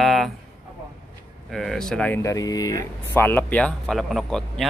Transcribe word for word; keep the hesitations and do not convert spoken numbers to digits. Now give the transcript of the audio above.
Eh, selain dari valve ya, valve knockoutnya.